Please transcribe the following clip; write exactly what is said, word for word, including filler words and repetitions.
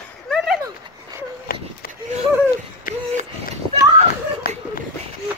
No, no, no. Stop!